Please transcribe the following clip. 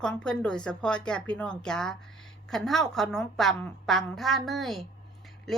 ของเพิ่นโดยเฉพาะจ้าพี่น้องจ๋า คันเฮาขนมปังทาเนย แล